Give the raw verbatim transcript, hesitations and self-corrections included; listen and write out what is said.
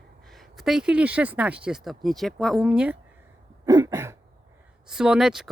W tej chwili szesnaście stopni ciepła u mnie. Słoneczko.